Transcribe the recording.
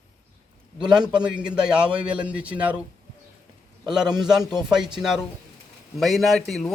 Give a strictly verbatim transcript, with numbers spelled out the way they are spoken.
దుల్హన్ పథకం కింద యాభై వేలు అందించినారు. మళ్ళీ రంజాన్ తోఫా ఇచ్చినారు. Minority loan.